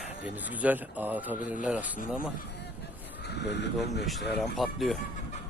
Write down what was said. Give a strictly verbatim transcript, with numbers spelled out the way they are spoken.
Deniz güzel. Ağ atabilirler aslında ama belli de olmuyor işte. Her an patlıyor.